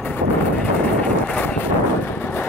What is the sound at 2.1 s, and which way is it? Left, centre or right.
Vehicle, left.